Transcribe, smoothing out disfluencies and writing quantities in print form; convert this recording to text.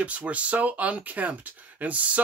Were so unkempt and so